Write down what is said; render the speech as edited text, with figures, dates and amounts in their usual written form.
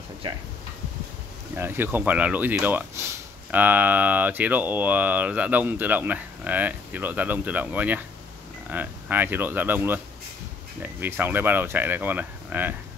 Sẽ chạy. Đấy, chứ không phải là lỗi gì đâu ạ. Chế độ rã đông tự động này. Đấy, chế độ rã đông tự động các bác nhé. Đấy, hai chế độ rã đông luôn. Đấy, vì sóng đây bắt đầu chạy đây các bạn này. Đấy.